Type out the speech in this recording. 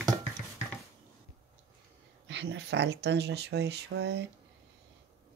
رح نرفع الطنجرة شوي شوي.